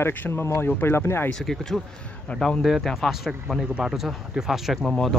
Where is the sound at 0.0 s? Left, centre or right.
Left.